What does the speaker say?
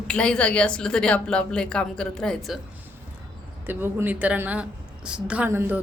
कुठल्याही जागी असलं तरी आपलं आपलं हे काम करत राहायचं. ते बघून इतरांना सुद्धा आनंद होतो.